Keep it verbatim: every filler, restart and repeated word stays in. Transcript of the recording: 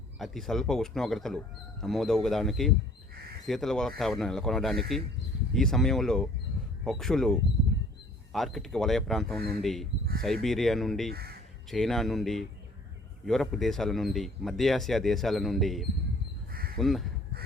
అతి స్వల్ప ఉష్ణోగ్రతలు నమోదవడానికి, శీతల వాతావరణం నెలకొనడానికి ఈ సమయంలో పక్షులు ఆర్కిటిక్ వలయ ప్రాంతం నుండి, సైబీరియా నుండి, చైనా నుండి, యూరప్ దేశాల నుండి, మధ్య ఆసియా దేశాల నుండి ఉన్న.